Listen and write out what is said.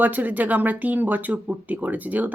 বছরের জায়গায় আমরা 3 বছর পূর্তি করেছি, যেহেতু।